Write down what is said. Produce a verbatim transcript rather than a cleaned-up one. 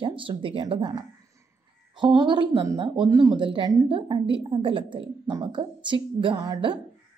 ശ്രദ്ധിക്കേണ്ടതാണ്. ഹോവറിൽ നിന്ന് ഒന്ന് മുതൽ രണ്ട് അടി അകലത്തിൽ നമുക്ക് ചിക്ക് ഗാർഡ്.